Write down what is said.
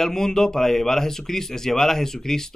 Al mundo para llevar a Jesucristo, es llevar a Jesucristo.